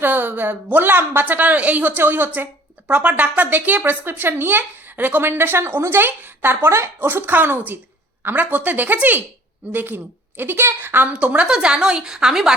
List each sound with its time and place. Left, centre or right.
0.0 s a woman's voice: right
1.9 s a woman's voice: right
6.7 s speech: right
7.2 s a woman's voice: right
11.2 s a woman's voice: right
11.4 s a woman's voice: centre